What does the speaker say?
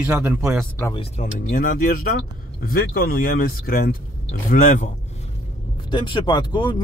Żaden pojazd z prawej strony nie nadjeżdża, wykonujemy skręt w lewo. W tym przypadku